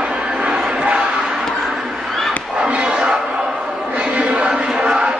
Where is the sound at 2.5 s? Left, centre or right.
Right.